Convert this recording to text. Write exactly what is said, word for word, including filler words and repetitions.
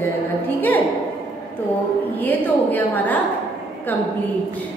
जाएगा, ठीक है। तो ये तो हो गया हमारा कंप्लीट।